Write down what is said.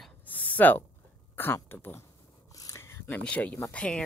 So comfortable. Let me show you my pants.